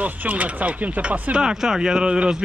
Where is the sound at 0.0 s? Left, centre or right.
Right.